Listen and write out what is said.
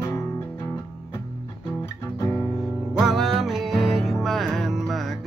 While I'm here, you mind my